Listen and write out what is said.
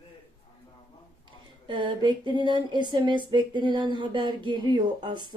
Beklenilen SMS, beklenilen haber geliyor aslında.